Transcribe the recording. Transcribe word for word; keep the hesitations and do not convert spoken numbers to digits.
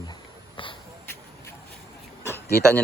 Kita niyo.